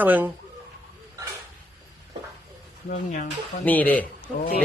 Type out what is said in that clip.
เบิ่ง เรื่องหยัง นี่เด้